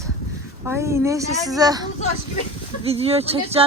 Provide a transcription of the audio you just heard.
Ay neyse, size video çekeceğim.